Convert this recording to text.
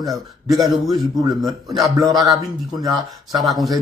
Kounye a, degaje w pou rezoud pwoblèm nan. Kounye a, blan pa ka vin di kounye a, sa pa konsène.